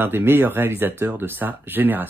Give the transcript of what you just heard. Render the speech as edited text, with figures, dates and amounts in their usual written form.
L'un des meilleurs réalisateurs de sa génération.